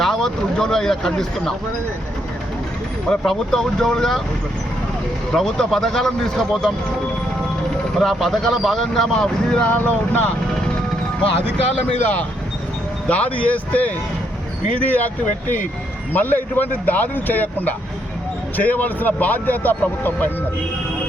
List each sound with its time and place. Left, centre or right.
0.0 s speech: centre
3.1 s speech: centre
5.3 s speech: centre
7.9 s speech: centre
9.6 s speech: left
13.1 s speech: left